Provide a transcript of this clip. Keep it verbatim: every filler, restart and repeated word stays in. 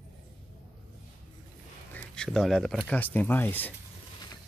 Deixa eu dar uma olhada pra cá se tem mais.